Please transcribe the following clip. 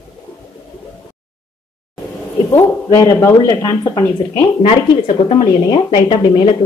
இப்போது வேறு பவுலில் ட்ரான்ஸ்ஃபர் பண்ணி வச்சுருக்கேன். நறுக்கி வச்ச கொத்தமல்லி இலையை லைட்டாக அப்படி மேலே.